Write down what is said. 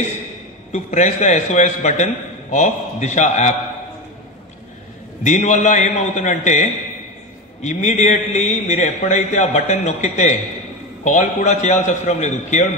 To press the SOS button of Disha app. దీనివల్ల ఏమవుతుందంటే, immediately మీరు ఎప్పుడైతే ఆ బటన్ నొక్కితే కాల్ కూడా చేయాల్సిన అవసరం లేదు, కేవలం.